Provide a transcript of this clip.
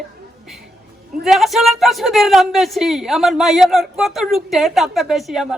যে আসলে তো সুদের দাম বেশি, আমার মাইয়ার কত রুখতে তার তো বেশি আমার।